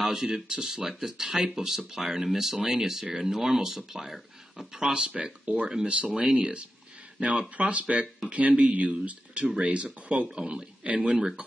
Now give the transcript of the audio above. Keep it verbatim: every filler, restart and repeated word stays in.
Allows you to, to select the type of supplier in a miscellaneous area, a normal supplier, a prospect, or a miscellaneous. Now, a prospect can be used to raise a quote only, and when required,